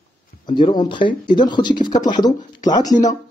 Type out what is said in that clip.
نديرو entrée. إذا خوتي كيف كتلاحظوا طلعت لنا.